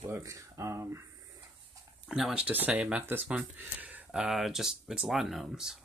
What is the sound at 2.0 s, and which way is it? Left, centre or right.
Speech, centre.